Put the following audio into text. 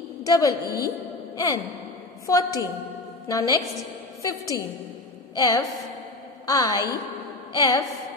E E N, 14. Now next 15. F I F.